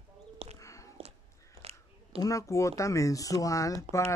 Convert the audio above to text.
Una cuota mensual para